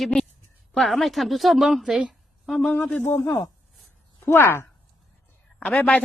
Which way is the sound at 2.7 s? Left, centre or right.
Centre.